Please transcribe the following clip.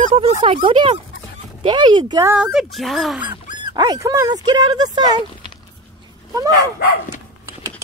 Jump over the side. Go down. There you go. Good job. All right, come on. Let's get out of the sun. Come on.